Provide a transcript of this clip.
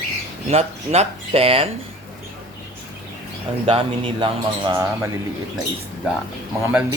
Not 10. Ang dami nilang mga maliliit na isda. Mga maliliit.